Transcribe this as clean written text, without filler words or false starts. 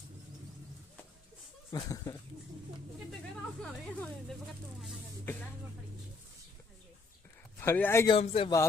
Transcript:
फरियाएगी हमसे बात।